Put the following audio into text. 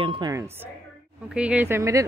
on clearance. Okay, you guys, I made it